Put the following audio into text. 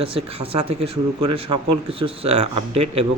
কাছে খাঁচা থেকে শুরু করে সকল কিছু আপডেট এবং।